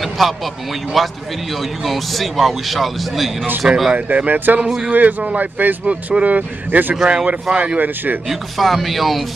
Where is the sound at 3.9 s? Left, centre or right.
Right.